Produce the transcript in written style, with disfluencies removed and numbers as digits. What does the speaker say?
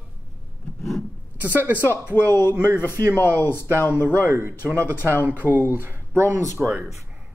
To set this up, we'll move a few miles down the road to another town called Bromsgrove.